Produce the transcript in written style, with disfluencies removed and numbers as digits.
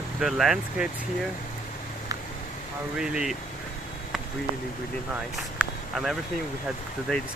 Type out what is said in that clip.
The landscapes here are really, really, really nice. And everything we had today.